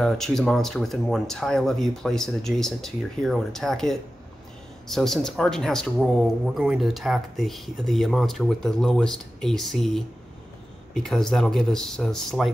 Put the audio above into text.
Choose a monster within one tile of you, place it adjacent to your hero, and attack it. So since Argeon has to roll, we're going to attack the monster with the lowest AC, because that'll give us a slight